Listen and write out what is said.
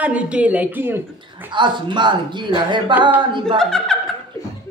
के लेकिन आसमान गीला है पानी पानी।